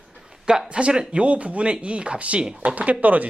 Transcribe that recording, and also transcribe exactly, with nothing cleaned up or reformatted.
그러니까 사실은 이 부분의 이 값이 어떻게 떨어지죠?